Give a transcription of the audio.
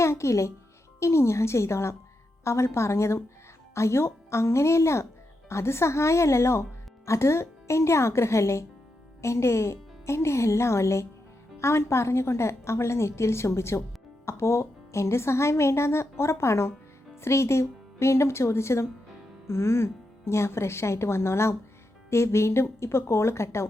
ആക്കിയില്ലേ, ഇനി ഞാൻ ചെയ്തോളാം. അവൾ പറഞ്ഞതും, അയ്യോ അങ്ങനെയല്ല, അത് സഹായമല്ലല്ലോ, അത് എന്റെ ആഗ്രഹമല്ലേ, എന്റെ എല്ലാം അല്ലേ, അവൻ പറഞ്ഞുകൊണ്ട് അവളുടെ നെറ്റിയിൽ ചുംബിച്ചു. അപ്പോൾ എന്റെ സഹായം വേണ്ടാന്ന് ഉറപ്പാണോ? ശ്രീദേവ് വീണ്ടും ചോദിച്ചതും, ഞാൻ ഫ്രഷായിട്ട് വന്നോളാം. ദേ വീണ്ടും ഇപ്പോൾ കോള് കട്ടാവും.